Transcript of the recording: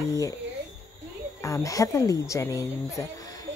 Heatherleigh Jennings.